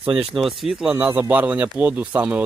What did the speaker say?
Сонячного світла на забарвлення плоду саме.